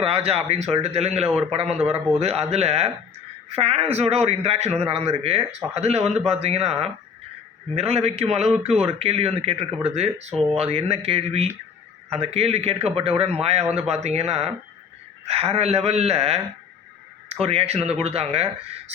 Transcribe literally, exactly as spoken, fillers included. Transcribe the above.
ராஜா அப்படின்னு சொல்லிட்டு தெலுங்கில் ஒரு படம் வந்து வரப்போகுது. அதில் ஃபேன்ஸோட ஒரு இன்ட்ராக்ஷன் வந்து நடந்திருக்கு. ஸோ அதில் வந்து பார்த்தீங்கன்னா மிரள வைக்கும் அளவுக்கு ஒரு கேள்வி வந்து கேட்டிருக்கப்படுது. ஸோ அது என்ன கேள்வி? அந்த கேள்வி கேட்கப்பட்டவுடன் மாயா வந்து பார்த்தீங்கன்னா வேறு லெவலில் ஒரு ரியாக்ஷன் வந்து கொடுத்தாங்க.